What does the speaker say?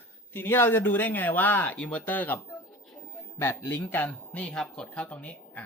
ทีนี้เราจะดูได้ไงว่าอินเวอร์เตอร์กับ แบตลิงก์กันนี่ครับ กดเข้าตรงนี้